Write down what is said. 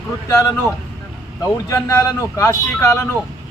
కృత్యాలను, దౌర్జన్యాలను, కాష్టికాలను.